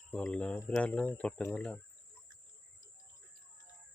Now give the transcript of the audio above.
നല്ല ബ്രാലിനെ തൊട്ടെന്നല്ല.